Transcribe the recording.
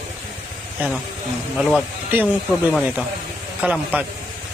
Ayan o, maluwag. Ito yung problema nito. Kalampag.